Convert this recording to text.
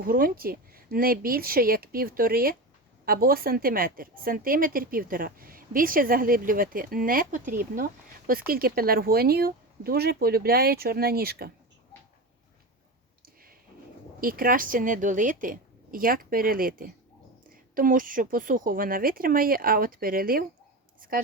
Ґрунті не більше як 1,5 або сантиметр, сантиметр півтора. Більше заглиблювати не потрібно, оскільки пеларгонію дуже полюбляє чорна ніжка. І краще не долити, як перелити. Тому що посуху вона витримає, а от перелив, скаже.